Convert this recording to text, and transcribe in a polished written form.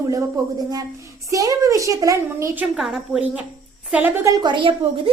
உழவ போகுதுங்க. சேமிப்பு விஷயத்துல முன்னேற்றம் காண போறீங்க. செலவுகள் குறைய போகுது.